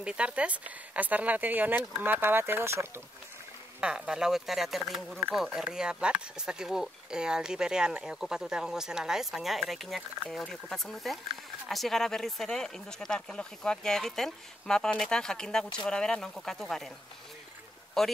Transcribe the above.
Bitartez, aztarnategi honen mapa bat edo sortu. 4 hektarea terdi inguruko herria bat, ez dakigu aldi berean okupatuta egongo zen ala ez, baina eraikinak hori okupatzen dute. Hasi gara berriz ere indusketa arkeologikoak ja egiten, mapa honetan jakinda gutxi gorabehera non kokatu garen. Hori.